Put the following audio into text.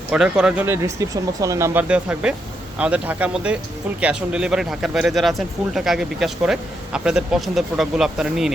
Order করার জন্য description বক্সে অনলাইন নাম্বার দেওয়া থাকবে। আমাদের ঢাকার মধ্যে full cash on delivery, ঢাকার বাইরে যারা আছেন ফুল টাকা আগে বিকাশ করে আপনাদের পছন্দের প্রোডাক্টগুলো আপনারা নিয়ে।